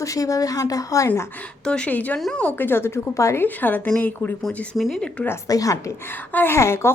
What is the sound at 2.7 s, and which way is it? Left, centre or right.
Speech, left.